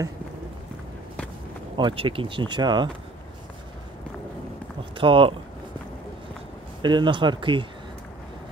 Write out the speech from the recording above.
Áit éicint anseo. Ach tá Oileán Chorcaí.